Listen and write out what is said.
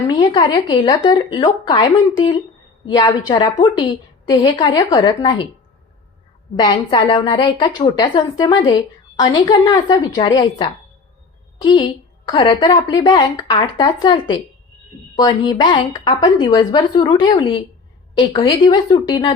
मी हे कार्य केलं तर लोक काय म्हणतील या विचारापोटी ते हे कार्य करत नाही. बँक चालवणाऱ्या एका छोट्या संस्थेमध्ये अनेकांना असा विचार यायचा की खरं तर आपली बँक 8 तास चालते, पण ही बँक आपण दिवसभर सुरू ठेवली, एकही दिवस सुट्टी न.